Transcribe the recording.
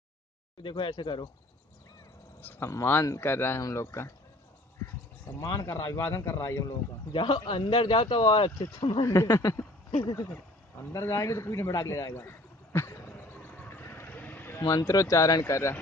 देखो ऐसे करो। सम्मान कर रहा है हम लोग का, सम्मान कर रहा है, अभिवादन कर रहा है हम लोगों का। जाओ अंदर जाओ तो और अच्छे सम्मान। अंदर जाएंगे तो पीठ में बैठा के ले जाएगा। मंत्रोच्चारण कर रहा।